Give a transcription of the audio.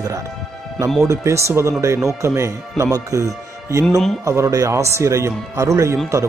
நம்மோடு பேசுவதனுடைய நோக்கமே நமக்கு இன்னும் அவருடைய ஆசிரையும் அருளையும் தரும்.